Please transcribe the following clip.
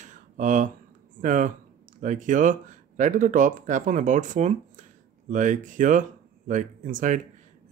Like here, right at the top, tap on about phone, like here, like inside.